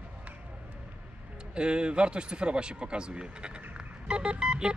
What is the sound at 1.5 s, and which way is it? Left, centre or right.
Speech, centre.